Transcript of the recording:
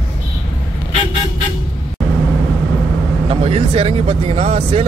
நம்ம ஹில்ஸ் இறங்கி பார்த்தீங்கன்னா சேலம்.